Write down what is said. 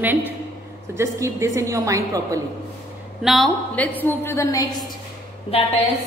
So just keep this in your mind properly. Now let's move to the next, that is